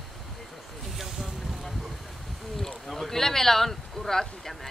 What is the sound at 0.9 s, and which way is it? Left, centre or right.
Boat, centre.